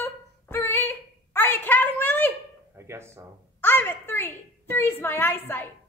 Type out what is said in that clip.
3. Are you counting, Willie? I guess so. I'm at 3. Three's my eyesight.